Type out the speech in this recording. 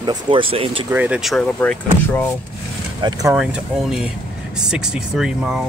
And of course, the integrated trailer brake control. At current only 63 miles.